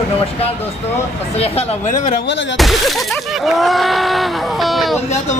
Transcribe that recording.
नमस्कार दोस्तों, सत श्री अकाल। मेरे बोला जाता। बोल दिया तो।